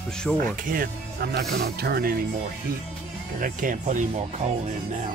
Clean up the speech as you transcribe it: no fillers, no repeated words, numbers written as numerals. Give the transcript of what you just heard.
For sure. I'm not going to turn any more heat because I can't put any more coal in now.